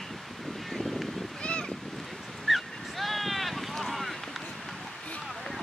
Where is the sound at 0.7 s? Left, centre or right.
Centre.